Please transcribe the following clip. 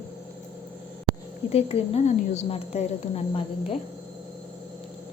ಇದೇ ಕ್ರೀಮ್ನ ನಾನು ಯೂಸ್ ಮಾಡ್ತಾ ಇರೋದು ನನ್ನ ಮಗನಿಗೆ.